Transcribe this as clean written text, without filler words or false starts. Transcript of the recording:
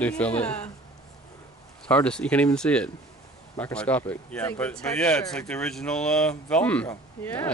Do feel it. It's hard to see. You can't even see it. Microscopic. Yeah, like but yeah, it's like the original Velcro. Yeah.